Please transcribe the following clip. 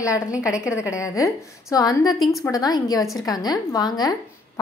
எல்லா இடத்துலையும் கிடைக்கிறது கிடையாது. ஸோ அந்த திங்ஸ் மட்டும் தான் இங்கே வச்சுருக்காங்க. வாங்க.